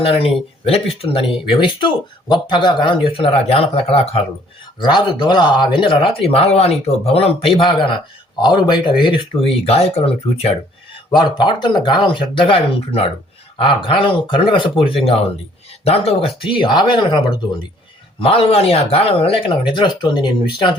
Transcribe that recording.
విలపిస్తుందని వివరిస్తూ గొప్పగా గానం చేస్తున్నారు ఆ జానపద కళాకారులు. రాజు దోలా ఆ వెన్నెల రాత్రి మాల్వానీతో భవనం పైభాగాన ఆరు బయట విహరిస్తూ ఈ గాయకులను చూచాడు. వారు పాడుతున్న గానం శ్రద్ధగా వింటున్నాడు. ఆ గానం కరుణరసపూరితంగా ఉంది. దాంట్లో ఒక స్త్రీ ఆవేదన కనబడుతూ ఉంది. మాల్వాని ఆ గానం వినలేక నాకు నిద్ర వస్తుంది, నేను విశ్రాంతి.